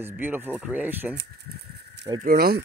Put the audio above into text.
His beautiful creation. Right, Bruno?